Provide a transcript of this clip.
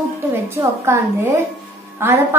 கூப்பிட்டு வச்சு உக்காந்து அதை.